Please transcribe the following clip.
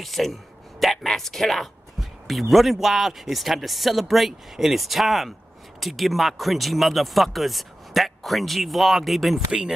Jason, that mass killer, be running wild. It's time to celebrate, and it's time to give my cringy motherfuckers that cringy vlog they've been fiending.